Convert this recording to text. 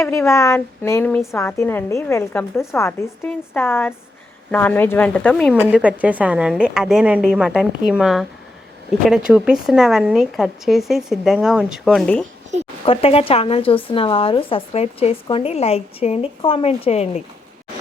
Everyone, నేను మీ స్వాతినండి. Welcome to Swathi's twin stars. Non veg వంటతో మీ ముందుకు వచ్చేసానండి. అదేనండి మటన్ కీమా. ఇక్కడ చూపిస్తున్నవన్నీ కట్ చేసి సిద్ధంగా ఉంచుకోండి. కొత్తగా ఛానల్ చూస్తున్న వారు సబ్స్క్రైబ్ చేసుకోండి, లైక్ చేయండి, కామెంట్ చేయండి.